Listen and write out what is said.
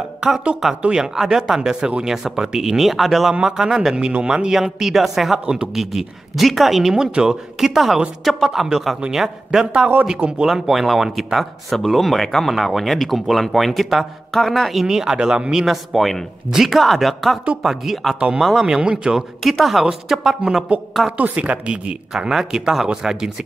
Kartu-kartu yang ada tanda serunya seperti ini adalah makanan dan minuman yang tidak sehat untuk gigi. Jika ini muncul, kita harus cepat ambil kartunya dan taruh di kumpulan poin lawan kita sebelum mereka menaruhnya di kumpulan poin kita, karena ini adalah minus poin. Jika ada kartu pagi atau malam yang muncul, kita harus cepat menepuk kartu sikat gigi, karena kita harus rajin sikat.